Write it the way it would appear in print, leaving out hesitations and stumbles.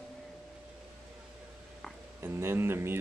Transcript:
And then the